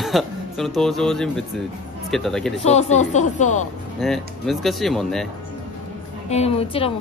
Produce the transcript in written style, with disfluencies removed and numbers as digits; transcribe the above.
その登場人物つけただけでしょっていう。そうそうそうそう。ね、難しいもんね。でもうちらも。